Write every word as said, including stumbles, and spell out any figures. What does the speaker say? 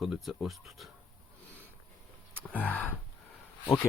Знаходиться ось тут. Окей.